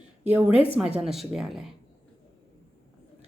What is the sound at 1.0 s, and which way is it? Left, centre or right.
Speech, centre.